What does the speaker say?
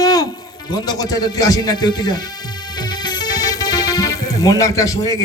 গন্ধ করছে তো তুই আসিস না, তুই যা। মোর নাকটা সহে।